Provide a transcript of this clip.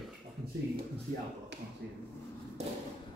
I can see out, but I can't see in.